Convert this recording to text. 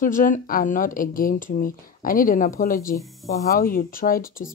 Children are not a game to me. I need an apology for how you tried to.